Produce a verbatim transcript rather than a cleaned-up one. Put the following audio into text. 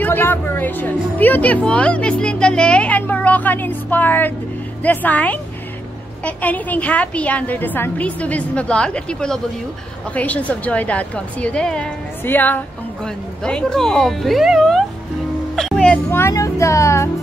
Collaboration. Beautiful Miss Linda Lay and Moroccan-inspired design. And anything happy under the sun, please do visit my blog at w w w dot occasions of joy dot com. See you there. See ya. Ang ganda. Thank you. Grabe, oh. With one of the